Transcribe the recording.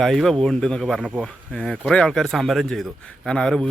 Highway പോകുന്നുണ്ട് എന്നൊക്കെ പറഞ്ഞപ്പോൾ കുറേ ആൾക്കാർ സമരം ചെയ്തു. കാരണം അവരെ